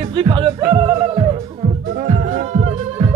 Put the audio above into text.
Pris par le.